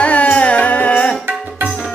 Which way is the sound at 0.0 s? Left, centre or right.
Left.